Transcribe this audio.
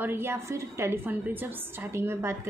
और या फिर टेलीफोन पे जब स्टार्टिंग में बात।